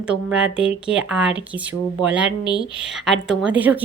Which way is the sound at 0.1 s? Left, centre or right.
Centre.